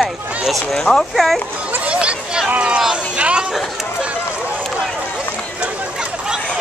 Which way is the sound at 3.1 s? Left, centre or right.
Right.